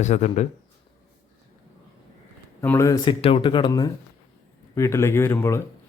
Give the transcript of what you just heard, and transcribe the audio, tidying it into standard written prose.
വശത്തുണ്ട്. നമ്മൾ sit out കടന്ന് വീട്ടിലേക്ക് വരുമ്പോൾ.